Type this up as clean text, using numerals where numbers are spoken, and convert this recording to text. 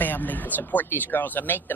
Family. Support these girls and make them.